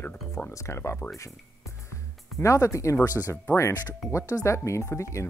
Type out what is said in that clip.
To perform this kind of operation. Now that the inverses have branched, what does that mean for the